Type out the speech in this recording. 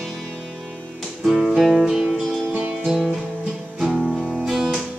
(no speech)